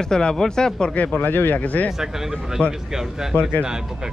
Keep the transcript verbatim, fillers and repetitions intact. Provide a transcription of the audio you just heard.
Esto la bolsa, ¿por qué? Por la lluvia, que sí. Por- Exactamente, por la lluvia, es que ahorita porque es la época.